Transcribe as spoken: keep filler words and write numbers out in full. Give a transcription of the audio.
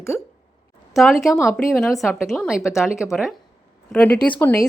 தாளிக்காமல் அப்படியே வேணாலும் சாப்பிட்டுக்கலாம். நான் இப்போ தாளிக்க போகிறேன். ரெண்டு டீஸ்பூன் நெய்.